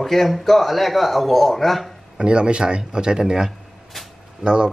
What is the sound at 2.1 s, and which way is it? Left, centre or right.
A man's voice, right.